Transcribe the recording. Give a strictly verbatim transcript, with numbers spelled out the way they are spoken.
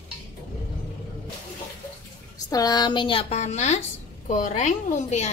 Setelah minyak panas, goreng lumpia.